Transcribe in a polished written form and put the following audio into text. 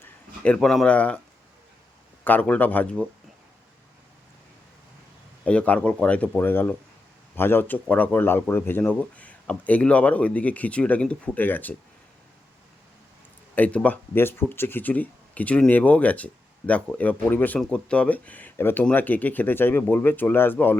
এরপর আমরা কারকোলটা ভাজবো। এই যে কারকোল কড়াইতে পড়ে গেল, ভাজা হচ্ছে, কড়া করে লাল করে ভেজে নেবো। এগুলো আবার ওইদিকে খিচুড়িটা কিন্তু ফুটে গেছে। এই তো বাহ, বেশ ফুটছে খিচুড়ি, খিচুড়ি নেবেও গেছে। দেখো এবার পরিবেশন করতে হবে। এবার তোমরা কে কে খেতে চাইবে বলবে, চলে আসবে।